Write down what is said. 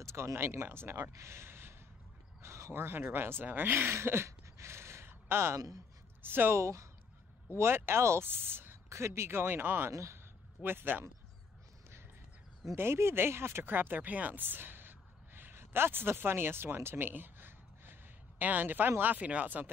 That's going 90 miles an hour or 100 miles an hour. So what else could be going on with them? Maybe they have to crap their pants. That's the funniest one to me. And if I'm laughing about something,